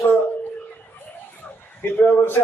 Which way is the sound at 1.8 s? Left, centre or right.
Left.